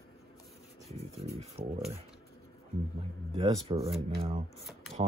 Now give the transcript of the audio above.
2, 3, 4. I'm like desperate right now.